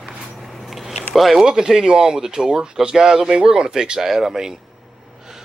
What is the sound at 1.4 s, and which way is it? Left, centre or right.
Speech, centre.